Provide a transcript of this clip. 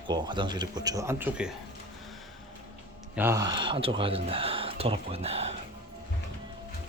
있고 화장실 있고 저 안쪽에, 야, 안쪽 가야 되는데 돌아보겠네.